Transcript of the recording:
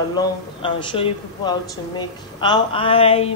Along and show you people how to make, how I.